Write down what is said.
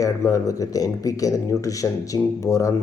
Add ಮಾಡಬೇಕಿರುತ್ತೆ. NPK ಅಂದರೆ nutrition, zinc, boron.